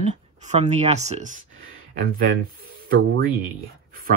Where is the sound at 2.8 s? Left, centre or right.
Right.